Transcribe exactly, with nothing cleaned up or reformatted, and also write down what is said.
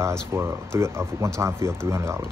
Guys for a, three, a one-time fee of three hundred dollars.